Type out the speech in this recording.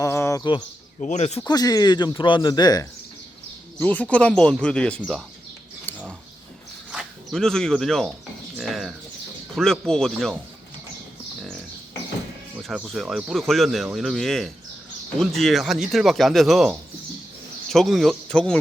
요번에 수컷이 좀 들어왔는데 요 수컷 한번 보여드리겠습니다. 요 녀석이거든요. 예, 블랙보어거든요. 예, 잘 보세요. 아, 뿔에 걸렸네요. 이놈이 온 지 한 이틀밖에 안 돼서 적응을.